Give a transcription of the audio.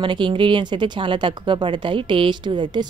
మనకి ఇంగ్రీడియంట్స్ అయితే చాలా తక్కువగా పడతాయి, టేస్ట్ అయితే.